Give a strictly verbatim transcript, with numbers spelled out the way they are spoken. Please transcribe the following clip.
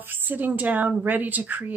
Sitting down, ready to create.